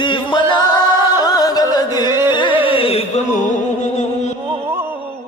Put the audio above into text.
Siif malaa galateeffamu.